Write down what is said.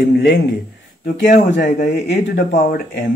लेंगे तो क्या हो जाएगा, ये a to the power m।